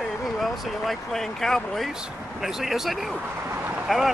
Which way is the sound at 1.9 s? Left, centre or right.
Centre.